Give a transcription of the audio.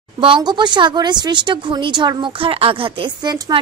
বঙ্গোপসাগরে সৃষ্ট ঘূর্ণিঝড় মোখার আঘাতে সেন্ট।